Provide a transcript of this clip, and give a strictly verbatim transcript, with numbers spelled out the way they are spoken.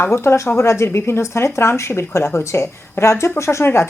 আগরতলা সহ রাজ্যের বিভিন্ন স্থানে ত্রাণ শিবির খোলা হয়েছে। রাজ্য প্রশাসনের।